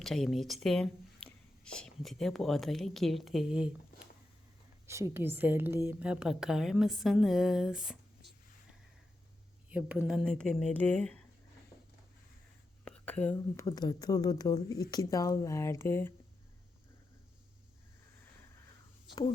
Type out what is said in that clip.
Çayımı içtim. Şimdi de bu odaya girdim. Şu güzelliğime bakar mısınız? Ya buna ne demeli? Bakın bu da dolu dolu iki dal verdi. Bu